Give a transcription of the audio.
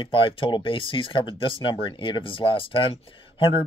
Total base. He's covered this number in 8 of his last 10. 100.